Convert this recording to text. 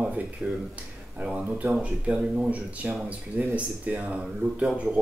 Avec alors un auteur dont j'ai perdu le nom et je tiens à m'en excuser, mais c'était l'auteur du